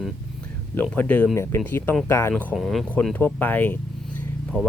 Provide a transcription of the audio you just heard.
หลวงพ่อเดิมเนี่ยเป็นที่ต้องการของคนทั่วไป เพราะ